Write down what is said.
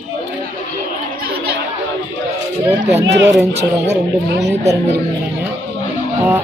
25 ரூபா ரேஞ்ச் சொல்கிறாங்க. ரெண்டு மூணு திறந்து இருக்குங்கிறாங்க.